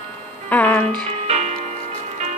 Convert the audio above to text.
And.